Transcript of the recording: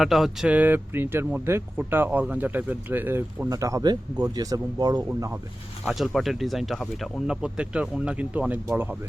এটা হচ্ছে প্রিন্টের মধ্যে কোটা অর্গানজা টাইপের ওড়নাটা হবে, গর্জিয়াস এবং বড় ওড়না হবে। আঁচল পাটের ডিজাইনটা হবে এটা। ওড়না, প্রত্যেকটার ওড়না কিন্তু অনেক বড় হবে।